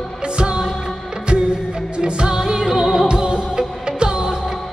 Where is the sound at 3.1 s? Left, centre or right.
Right.